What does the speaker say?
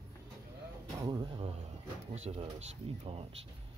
Oh, look, they have a, what's it, a Speed Punks.